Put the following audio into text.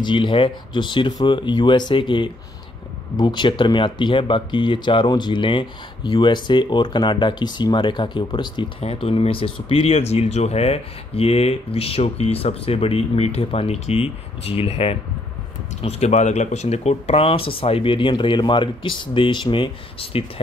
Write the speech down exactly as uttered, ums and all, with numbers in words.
झील है जो सिर्फ U S A के भूक्षेत्र में आती है, बाकी ये चारों झीलें U S A और कनाडा की सीमा रेखा के ऊपर स्थित हैं। तो इनमें से सुपीरियर झील जो है ये विश्व की सबसे बड़ी मीठे पानी की झील है। उसके बाद अगला क्वेश्चन देखो, trans Siberian rail मार्ग किस देश में स्थित है?